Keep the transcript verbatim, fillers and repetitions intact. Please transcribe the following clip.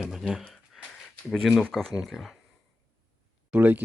Nie? I będzie nówka funkiel. Tulejki.